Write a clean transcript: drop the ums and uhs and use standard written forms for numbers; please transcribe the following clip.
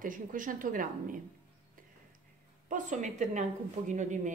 500 grammi. Posso metterne anche un pochino di meno.